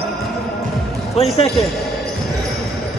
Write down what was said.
20 seconds.